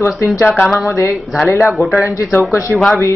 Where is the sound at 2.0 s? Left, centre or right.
Left.